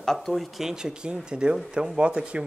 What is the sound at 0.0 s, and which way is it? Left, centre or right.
A man's voice, centre.